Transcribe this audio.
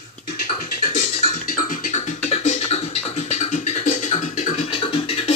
(no speech)